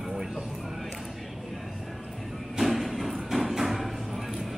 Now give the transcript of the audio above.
多い。